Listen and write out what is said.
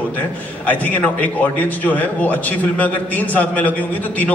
होते हैं। I think एक ऑडियंस जो है वो अच्छी फिल्में अगर तीन साथ में लगी होंगी तो तीनों।